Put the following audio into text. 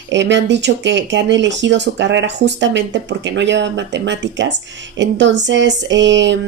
Me han dicho que han elegido su carrera justamente porque no lleva matemáticas. Entonces,